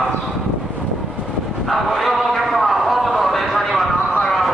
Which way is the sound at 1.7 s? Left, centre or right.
Centre.